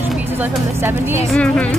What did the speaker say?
Pieces like from the 70s.